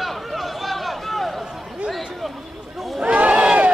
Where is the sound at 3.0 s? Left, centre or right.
Right.